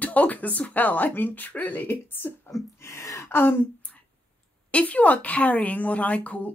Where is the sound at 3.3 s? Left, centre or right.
Left.